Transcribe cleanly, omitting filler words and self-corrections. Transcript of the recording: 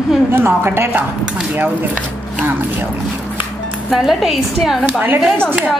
ഇത് നോക്കട്ടെ കേട്ടോ, മതിയാവും ചിലപ്പോൾ. ആ മതിയാവും. നല്ല ടേസ്റ്റിയാണ്, ഭയങ്കര.